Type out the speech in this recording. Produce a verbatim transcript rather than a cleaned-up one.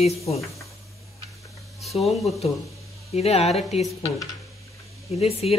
Teaspoon. சோம்புத்தூள் இது அரை teaspoon. இது சீரக.